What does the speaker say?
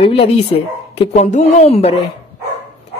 Biblia dice que cuando un hombre